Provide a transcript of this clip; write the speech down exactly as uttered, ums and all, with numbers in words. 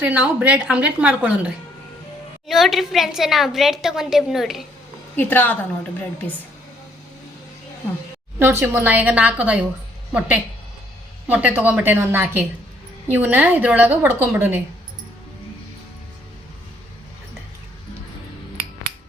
ನಾವು bread omelette ಮಾಡ್ಕೊಳ್ಳೋಣ್ರಿ. ನೋಡ್ರಿ friends, ನಾವು ಬ್ರೆಡ್ ತಗೊಂತೇವ್ ನೋಡ್ರಿ. ಈ ಥರ ಅದ ನೋಡ್ರಿ ಬ್ರೆಡ್ ಪೀಸ್. ಹ್ಞೂ ನೋಡಿ ಶಿಮ್ಮು, ನಾ ಈಗ ನಾಲ್ಕು ಅದ ಇವು ಮೊಟ್ಟೆ. ಮೊಟ್ಟೆ ತೊಗೊಂಬಿಟ್ಟೇನು ಒಂದು ನಾಲ್ಕೇ. ಇವನ್ನ ಇದ್ರೊಳಗೆ ಹೊಡ್ಕೊಂಬಿಡುನಿ.